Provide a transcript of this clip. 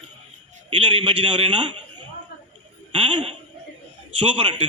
ఇలా ఈ మధ్యన ఎవరైనా సూపర్ అట్టు.